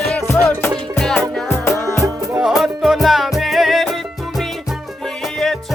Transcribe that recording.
ঠিকানা। কত নামের তুমি দিয়েছ।